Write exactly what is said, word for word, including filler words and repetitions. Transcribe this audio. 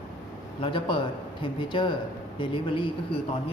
เราจะเปิด temperature delivery ก็คือตอนที่